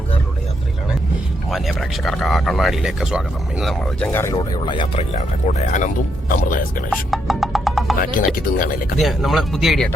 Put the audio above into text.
ജങ്കാറിലൂടെ യാത്രയിലാണ്. മാന്യ പ്രേക്ഷകർക്ക് ആ കണ്ണാടിയിലേക്ക് സ്വാഗതം. ഇന്ന് നമ്മൾ ജങ്കാറിലൂടെയുള്ള യാത്രയിലാണ്. കൂടെ ആനന്ദും അമൃത എസ് ഗണേഷും. നാക്കി നാക്കി തിന്നാണല്ലേ. നമ്മളെ പുതിയ ഐഡിയ.